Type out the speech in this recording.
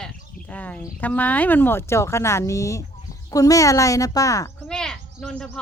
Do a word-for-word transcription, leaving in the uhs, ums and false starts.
ได้ทำไมมันเหมาะเจาะขนาดนี้ คุณแม่อะไรนะป้า คุณแม่นนทพ